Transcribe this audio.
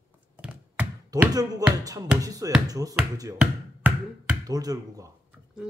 돌절구가 참 멋있어요. 좋소, 그죠? 돌절구가.